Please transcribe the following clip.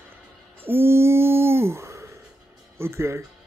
Ooh. Okay.